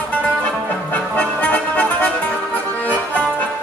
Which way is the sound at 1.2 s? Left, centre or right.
Left.